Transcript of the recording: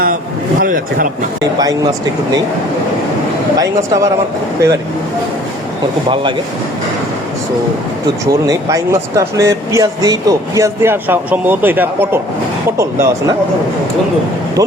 ভালো যাচ্ছে, খারাপ না। এই বাইং মাছটা একটু নেই। বাইং মাছটা আবার আমার খুব ফেভারিট, আমার খুব ভালো লাগে। সো একটু ঝোল নেই। বাইং মাছটা আসলে পেঁয়াজ দিয়েই তো, পেঁয়াজ দিয়ে, আর সম্ভবত এটা পটল, পটল দেওয়া আছে না?